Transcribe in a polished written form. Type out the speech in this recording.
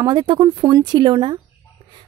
আমাদের তখন ফোন ছিল না।